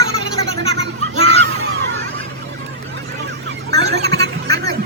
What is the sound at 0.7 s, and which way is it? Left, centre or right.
Children playing, centre.